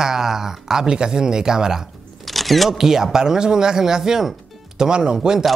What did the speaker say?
Aplicación de cámara. Nokia para una segunda generación, tomarlo en cuenta.